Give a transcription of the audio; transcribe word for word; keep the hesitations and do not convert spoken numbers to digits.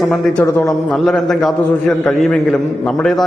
സംബന്ധിച്ചിടത്തോളം നല്ല ബന്ധം കാത്തുസൂക്ഷിക്കാൻ കഴിയുമെങ്കിലും നമ്മുടേതായ.